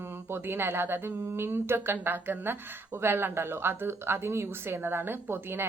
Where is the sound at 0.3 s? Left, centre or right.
Right.